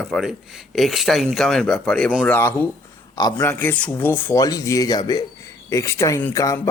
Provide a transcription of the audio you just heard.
ব্যাপারে, এক্সট্রা ইনকামের ব্যাপারে, এবং রাহু আপনাকে শুভ ফলই দিয়ে যাবে। Extra income.